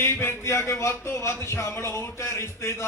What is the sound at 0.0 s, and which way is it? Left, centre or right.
Speech, left.